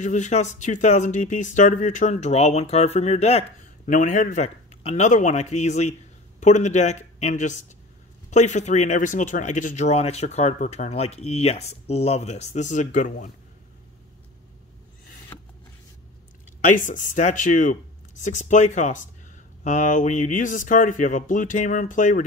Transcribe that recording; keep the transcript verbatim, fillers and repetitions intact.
Cost two thousand D P. Start of your turn, draw one card from your deck. No inherited effect. Another one I could easily put in the deck and just play for three, and every single turn I get to draw an extra card per turn. Like, yes, love this. This is a good one. Ice Statue, six play cost. Uh, when you use this card, if you have a blue Tamer in play, reduce